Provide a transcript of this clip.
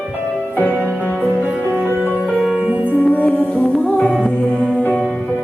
Над землею тумани.